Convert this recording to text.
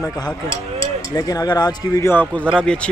का हक है। लेकिन अगर आज की वीडियो आपको ज़रा भी अच्छी।